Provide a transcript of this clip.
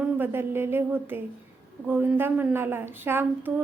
बदललेले होते. गोविंदा म्हणाला, "श्याम, तू.